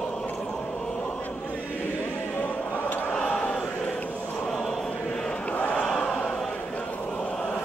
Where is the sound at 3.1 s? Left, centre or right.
Centre.